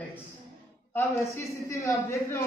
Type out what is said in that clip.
अब ऐसी स्थिति में आप देख रहे हो।